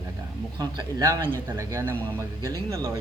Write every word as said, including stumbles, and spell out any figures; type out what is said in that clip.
Mukhang kailangan niya talaga ng mga magagaling na lawyer.